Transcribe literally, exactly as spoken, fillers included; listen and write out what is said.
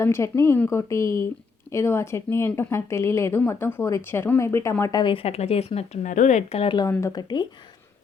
చట్నీ, ఇంకోటి ఏదో ఆ చట్నీ ఏంటో నాకు తెలియలేదు. మొత్తం ఫోర్ ఇచ్చారు. మేబీ టమాటా వేసి అట్లా చేసినట్టున్నారు. రెడ్ కలర్లో ఉంది ఒకటి.